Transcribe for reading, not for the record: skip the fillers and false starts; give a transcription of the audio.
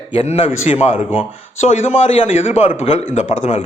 என்ன விஷயமா இருக்கும்? ஸோ இது மாதிரியான எதிர்பார்ப்புகள் இந்த படத்து மேலே.